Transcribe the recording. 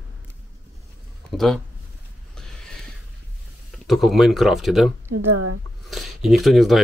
Да? Только в Майнкрафте, да? Да. И никто не знает.